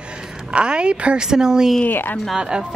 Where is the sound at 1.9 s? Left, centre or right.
Left.